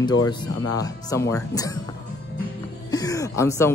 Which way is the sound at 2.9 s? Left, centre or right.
Centre.